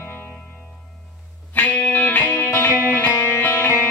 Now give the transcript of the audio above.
(no speech)